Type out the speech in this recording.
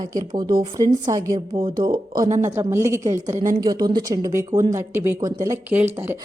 ಆಗಿರ್ಬೋದು, ಫ್ರೆಂಡ್ಸ್ ಆಗಿರ್ಬೋದು, ನನ್ನ ಹತ್ರ ಮಲ್ಲಿಗೆ ಕೇಳ್ತಾರೆ. ನನಗೆ ಇವತ್ತು ಒಂದು ಚೆಂಡು ಬೇಕು, ಒಂದು ಅಟ್ಟಿ ಬೇಕು ಅಂತೆಲ್ಲ ಕೇಳ್ತಾರೆ.